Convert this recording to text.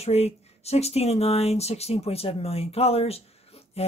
Rate, 16 and 9, 16.7 million colors.